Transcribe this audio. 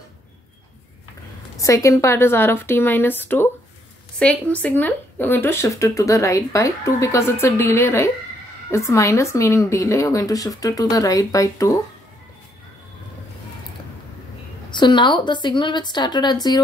Second part is r of t minus 2. Same signal, you're going to shift it to the right by 2 because it's a delay, right? It's minus meaning delay. You're going to shift it to the right by 2. So now the signal which started at 0